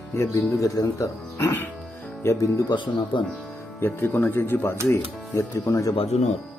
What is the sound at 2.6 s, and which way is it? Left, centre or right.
Speech, left.